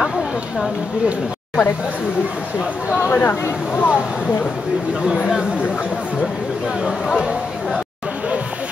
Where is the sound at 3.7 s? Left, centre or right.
Left.